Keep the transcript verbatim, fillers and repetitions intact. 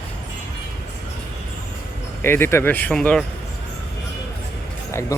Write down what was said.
এই দিকটা বেশ সুন্দর, একদম।